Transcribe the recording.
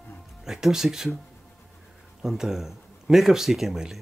एकदम सिक्छु। अन्त मेकअप सिकेँ मैले।